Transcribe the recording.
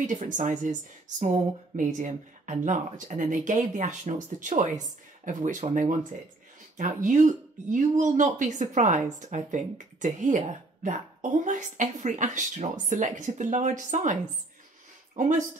Different sizes, small, medium and large. And then they gave the astronauts the choice of which one they wanted. Now, you will not be surprised, I think, to hear that almost every astronaut selected the large size. Almost.